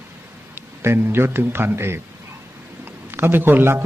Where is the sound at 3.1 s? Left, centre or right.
Right.